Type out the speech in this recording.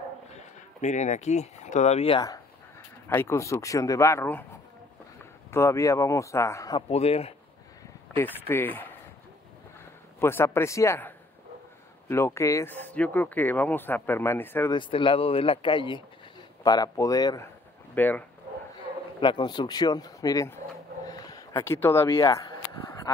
Miren, aquí todavía hay construcción de barro. Todavía vamos a poder pues apreciar lo que es. Yo creo que vamos a permanecer de este lado de la calle para poder ver la construcción. Miren, aquí todavía.